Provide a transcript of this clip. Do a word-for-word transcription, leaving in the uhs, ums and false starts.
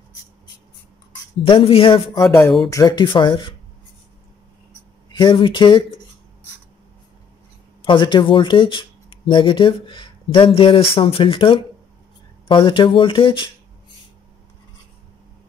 Then we have a diode rectifier. Here we take positive voltage, negative, then there is some filter, positive voltage,